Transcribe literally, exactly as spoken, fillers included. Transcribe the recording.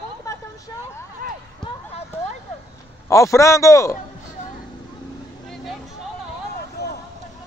Ó o frango!